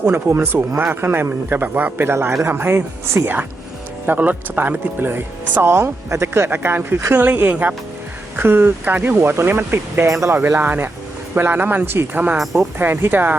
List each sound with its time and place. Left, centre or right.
0.0 s speech: right
2.1 s speech: right
8.4 s speech: right
10.1 s speech: right
10.6 s speech: right